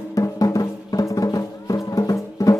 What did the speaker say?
(no speech)